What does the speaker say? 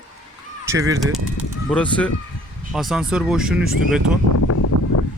Çevirdi. Burası asansör boşluğunun üstü beton.